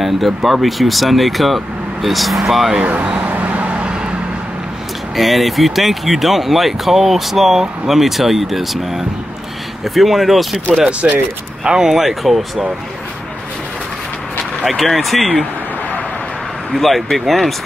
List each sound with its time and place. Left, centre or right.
0.0 s speech: centre
2.8 s a sound: right
5.1 s speech: centre
11.6 s speech: centre
14.6 s speech: centre
16.7 s speech: centre